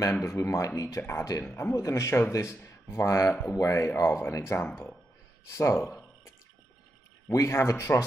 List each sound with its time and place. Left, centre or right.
0.2 s speech: left
1.4 s a man's voice: left
1.7 s speech: left
7.2 s speech: left